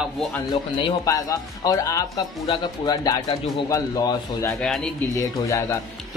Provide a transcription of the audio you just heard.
वो अनलॉक नहीं हो पाएगा और आपका पूरा का पूरा डाटा जो होगा लॉस हो जाएगा, यानी डिलीट हो जाएगा।